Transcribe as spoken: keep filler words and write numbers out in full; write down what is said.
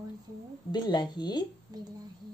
Billahi. Billahi.